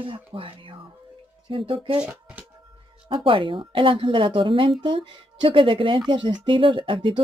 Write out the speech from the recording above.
Acuario. Siento que... Acuario, el ángel de la tormenta, choque de creencias, estilos, actitud.